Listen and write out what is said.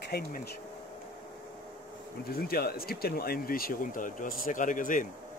Kein Mensch. Und wir sind ja, es gibt ja nur einen Weg hier runter. Du hast es ja gerade gesehen.